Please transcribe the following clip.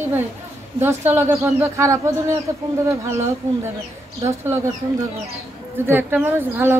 ভাই 10টা লোকের ফোন দেবে, খারাপও দুনিয়াতে ফোন দেবে, ভালোও ফোন দেবে, 10টা লোকের ফোন ধরবে। যদি একটা মানুষ ভালো।